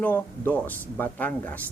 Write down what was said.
2, Batangas.